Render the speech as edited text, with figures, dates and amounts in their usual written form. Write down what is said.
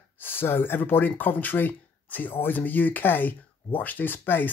So everybody in Coventry, TIs in the UK, watch this space.